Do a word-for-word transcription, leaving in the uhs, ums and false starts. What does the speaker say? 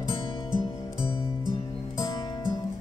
(no speech)